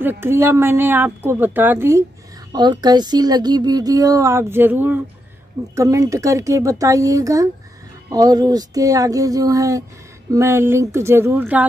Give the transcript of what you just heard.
प्रक्रिया मैंने आपको बता दी, और कैसी लगी वीडियो आप ज़रूर कमेंट करके बताइएगा। और उसके आगे जो है मैं लिंक ज़रूर डाल।